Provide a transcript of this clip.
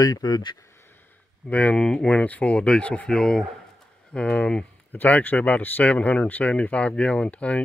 Seepage than when it's full of diesel fuel. It's actually about a 775 gallon tank.